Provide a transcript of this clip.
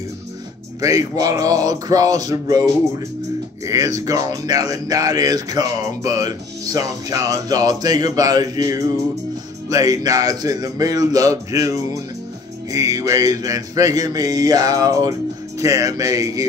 Fake water all across the road. It's gone now, the night has come, but sometimes all I think about is you. Late nights in the middle of June. He waves been faking me out. Can't make it.